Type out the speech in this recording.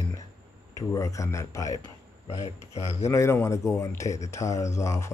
To work on that pipe, right? Because you know you don't want to go and take the tires off.